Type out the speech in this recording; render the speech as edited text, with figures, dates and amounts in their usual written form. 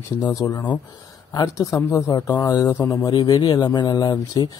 தான் சொல்லணும். அடுத்து சம்சா சாப்பிட்டோம். அதுதான் சொன்ன மாதிரி வெளியே எல்லாமே நல்லா இருந்துச்சு.